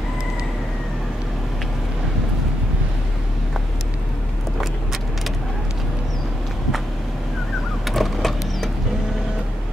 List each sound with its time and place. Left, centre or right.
7.8 s power windows: centre